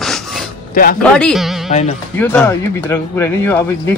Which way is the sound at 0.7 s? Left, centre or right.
Left.